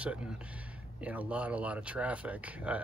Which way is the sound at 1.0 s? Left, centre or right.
Centre.